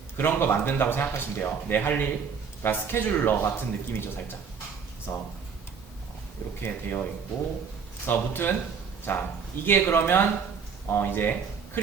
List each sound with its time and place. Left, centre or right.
0.2 s speech: left
6.6 s speech: left